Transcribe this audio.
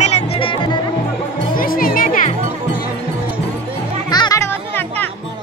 ఆడ వస్తుంది అక్క.